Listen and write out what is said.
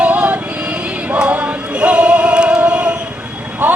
বন্ধ।